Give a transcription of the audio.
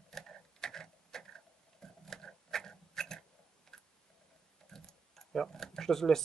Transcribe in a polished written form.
Ja, Schlüssel lässt